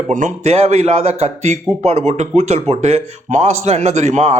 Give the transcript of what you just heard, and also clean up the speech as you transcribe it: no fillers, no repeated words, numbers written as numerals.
பண்ணும். தேவையில்லாத கத்தி கூப்பாடு போட்டு கூச்சல் போட்டு மாஸ்னா என்ன தெரியுமா?